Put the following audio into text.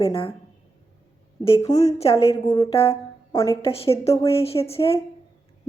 না। দেখুন, চালের গুঁড়োটা অনেকটা সেদ্ধ হয়ে এসেছে।